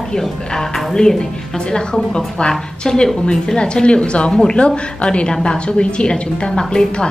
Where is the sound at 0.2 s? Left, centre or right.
Centre.